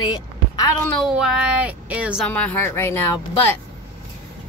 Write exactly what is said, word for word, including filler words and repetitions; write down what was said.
I don't know why it is on my heart right now, but